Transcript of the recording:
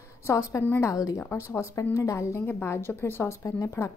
Sauce pan में डाल दिया। और सॉस पैन में डालने के बाद जो फिर सॉस पैन ने फड़क।